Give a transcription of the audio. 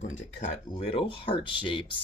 I'm going to cut little heart shapes.